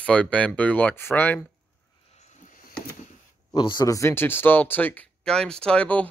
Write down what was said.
Faux bamboo-like frame. Little sort of vintage style teak games table.